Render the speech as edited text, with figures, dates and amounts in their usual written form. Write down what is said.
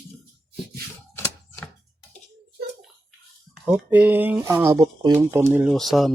Hoping aabot ko yung tornilyo sa